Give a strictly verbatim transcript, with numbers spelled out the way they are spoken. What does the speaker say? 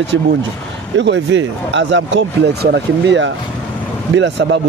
Chibunju. Iko hivi, Azam Complex wanakimbia bila sababu.